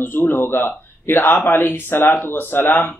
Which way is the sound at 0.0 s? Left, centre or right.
Left.